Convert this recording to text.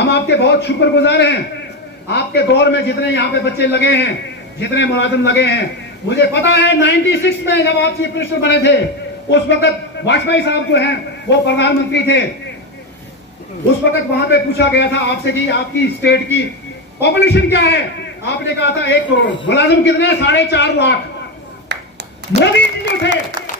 हम आपके बहुत शुक्रगुजार हैं। आपके दौर में जितने यहाँ पे बच्चे लगे हैं, जितने मुलाजिम लगे हैं, मुझे पता है 96 में जब आप चीफ मिनिस्टर बने थे, उस वक्त वाजपेयी साहब जो हैं वो प्रधानमंत्री थे। उस वक्त वहां पे पूछा गया था आपसे कि आपकी स्टेट की पॉपुलेशन क्या है, आपने कहा था 1 करोड़, मुलाजिम कितने हैं? 4.5 लाख। मोदी जी जो थे।